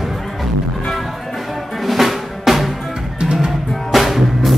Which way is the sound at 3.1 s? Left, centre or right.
Right.